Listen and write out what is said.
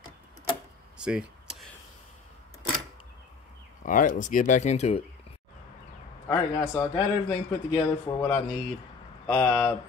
See? All right, let's get back into it. All right, guys, so I got everything put together for what I need.